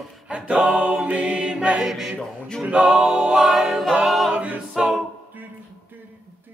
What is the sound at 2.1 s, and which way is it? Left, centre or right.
Speech, centre.